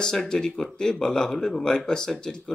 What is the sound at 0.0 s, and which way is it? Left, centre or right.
Speech, centre.